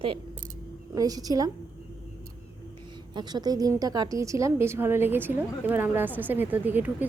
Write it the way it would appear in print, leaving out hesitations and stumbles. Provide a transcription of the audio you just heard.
এসেছিলাম, একসাথেই দিনটা কাটিয়েছিলাম, বেশ ভালো লেগেছিলো। এবার আমরা আস্তে আস্তে ভেতর দিকে ঢুকে।